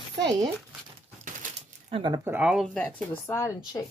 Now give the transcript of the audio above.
Saying, I'm going to put all of that to the side and check.